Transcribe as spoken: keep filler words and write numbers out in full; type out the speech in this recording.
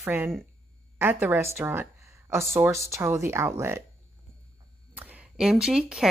Friend at the restaurant, a source told the outlet. M G K.